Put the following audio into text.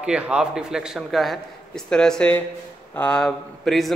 के half deflection का है। इस तरह से प्रिज्म।